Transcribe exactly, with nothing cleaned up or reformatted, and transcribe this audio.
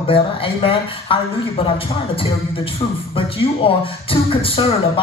Better. Amen. Hallelujah. But I'm trying to tell you the truth. But you are too concerned about